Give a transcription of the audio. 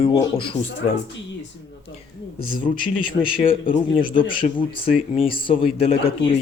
Było oszustwem. Zwróciliśmy się również do przywódcy miejscowej delegatury.